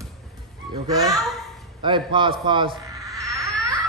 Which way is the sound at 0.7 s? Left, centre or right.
Centre.